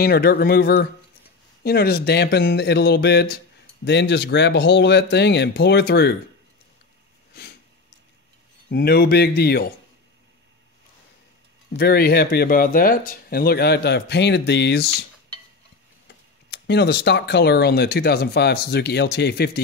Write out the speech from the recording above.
Or dirt remover, you know, just dampen it a little bit. Then just grab a hold of that thing and pull her through. No big deal. Very happy about that. And look, I've painted these. You know, the stock color on the 2005 Suzuki LTA50